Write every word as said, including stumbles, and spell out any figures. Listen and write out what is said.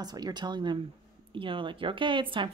That's what you're telling them. You know, like, you're okay, it's time